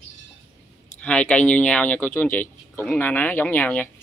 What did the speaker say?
Hai cây như nhau nha cô chú anh chị, cũng na ná giống nhau nha.